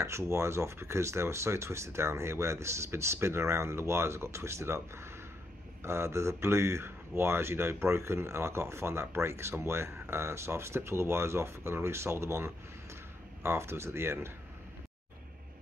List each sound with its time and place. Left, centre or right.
0.0 s speech: right